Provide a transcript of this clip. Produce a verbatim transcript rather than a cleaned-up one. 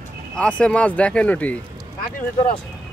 আছে মাছ দেখেন ওটি। কাঠি ভিতর আছে।